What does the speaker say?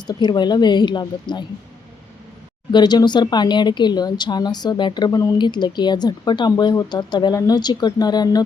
फिरवायला वेळही लागत नाही. गरजेनुसार पाणी ॲड केलं आणि छान असं बॅटर बनवून घेतलं की या झटपट आंबोळ्या होतात. तव्याला न चिकटणाऱ्या, न.